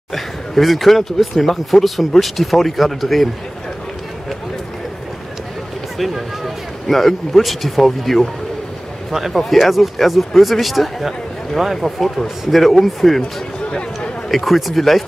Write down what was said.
Ja, wir sind Kölner Touristen, wir machen Fotos von Bullshit TV, die gerade drehen. Was drehen wir eigentlich jetzt? Na, irgendein Bullshit TV-Video. Wir machen einfach Hier, er sucht Bösewichte. Ja, wir machen einfach Fotos. Und der da oben filmt. Ja. Ey, cool, jetzt sind wir live.